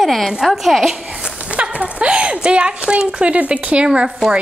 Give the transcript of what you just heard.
Didn't. Okay. They actually included the camera for